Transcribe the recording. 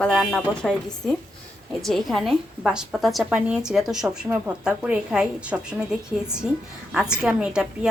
রান্না বসাই দিছি। এই যে এখানে বাঁশপাতা চাপা নিয়েছি, এটা তো সবসময় ভর্তা করে খাই, সবসময় দেখিয়েছি। আজকে আমি এটা